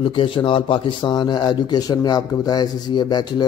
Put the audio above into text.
Location all Pakistan है। Education में आपको बताया ACCA bachelor.